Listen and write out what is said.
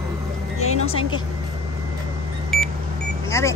Yei nong sengke. Ngabe.